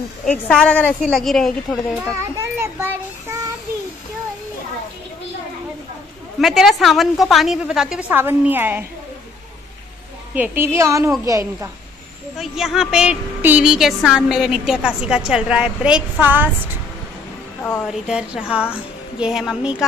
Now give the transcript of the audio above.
एक साल अगर ऐसी लगी रहेगी थोड़ी देर तक। मैं तेरा सावन को पानी भी बताती हूँ, सावन नहीं आया है। ये टीवी ऑन हो गया इनका। तो यहाँ पे टीवी के साथ मेरे नित्या काशी का चल रहा है ब्रेकफास्ट। और इधर रहा ये है मम्मी का।